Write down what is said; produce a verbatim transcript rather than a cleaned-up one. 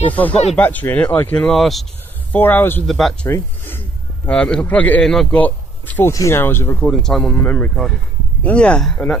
If I've got the battery in it, I can last four hours with the battery. Um, if I plug it in, I've got fourteen hours of recording time on my memory card. Yeah. And that's